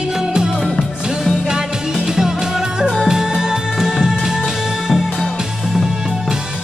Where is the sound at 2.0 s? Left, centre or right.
Centre.